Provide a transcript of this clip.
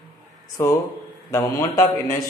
So the moment of inertia.